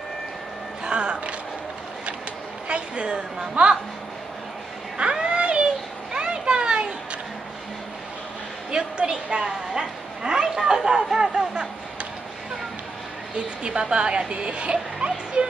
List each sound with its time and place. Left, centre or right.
0.8 s speech: right
2.7 s speech: right
4.9 s a sound: right
6.1 s children playing: right
8.7 s a woman's voice: right
13.7 s speech: right